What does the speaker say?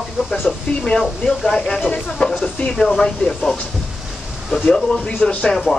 Up, that's a female nilgai antelope. That's a female right there, folks. But the other ones, these are the sambar.